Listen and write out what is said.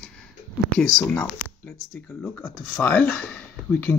Okay, so now let's take a look at the file. We can